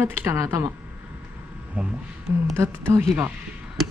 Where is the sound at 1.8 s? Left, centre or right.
Right.